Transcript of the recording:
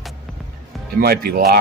It might be locked.